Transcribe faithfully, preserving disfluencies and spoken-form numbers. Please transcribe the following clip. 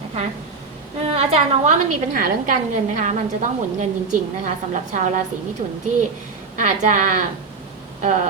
นะคะ อาจารย์มองว่ามันมีปัญหาเรื่องการเงินนะคะ มันจะต้องหมุนเงินจริง ๆนะคะสำหรับชาวราศีมิถุนที่อาจจะ เอ่อ